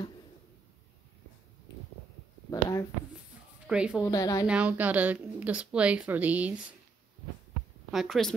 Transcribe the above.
But I'm grateful that I now got a display for these. My Christmas.